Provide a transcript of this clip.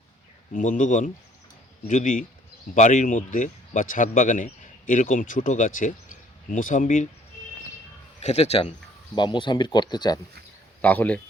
বন্ধুগণ, যদি বাড়ির মধ্যে বা ছাদ বাগানে এরকম ছোটো গাছে মুসাম্বির খেতে চান বা মুসাম্বির করতে চান, তাহলে।